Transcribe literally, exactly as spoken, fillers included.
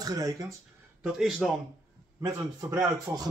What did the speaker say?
Uitgerekend. Dat is dan met een verbruik van